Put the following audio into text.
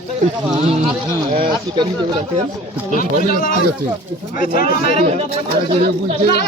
শিকার হিসেবে রাখেন। ঠিক আছে।